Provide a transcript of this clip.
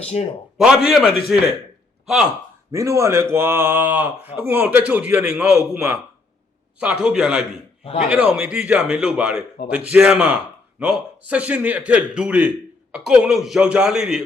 ရှင်းတော့ ဘာဖြစ်ရမှန်တချင်းလဲဟာမင်းတို့ကလည်းကွာအခုငါ့ကိုတက်ချုပ်ကြီးကနေငါ့ကိုအခုမှစာထုတ်ပြန်လိုက်ပြီမင်းအဲ့တော့မင်းတိကျမင်းလုပ်ပါတယ်တကြံမှာနော်16နှစ်အထက်လူတွေအကုန်လုံးယောက်ျားလေးတွေ။